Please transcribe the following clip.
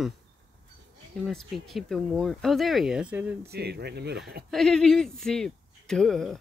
He must be keeping warm. Oh, there he is. I didn't see him. Yeah, he's right in the middle. I didn't even see him. Duh.